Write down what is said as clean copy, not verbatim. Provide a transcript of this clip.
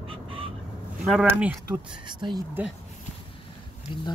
На раме тут стоит, да? Видно.